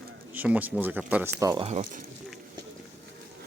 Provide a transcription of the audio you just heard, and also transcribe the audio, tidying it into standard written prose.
Чомусь музика перестала грати.